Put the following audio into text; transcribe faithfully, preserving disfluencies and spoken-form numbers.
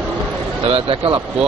Sabe, até aquela porta.